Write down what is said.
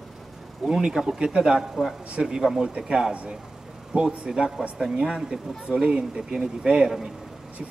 Un'unica bocchetta d'acqua serviva molte case, pozze d'acqua stagnante, puzzolente, piene di vermi, si